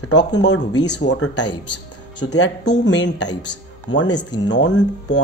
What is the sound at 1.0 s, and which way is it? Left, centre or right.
Speech, left.